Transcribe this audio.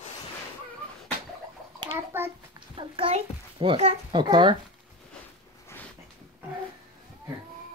Papa, okay. What? Oh, car? Here.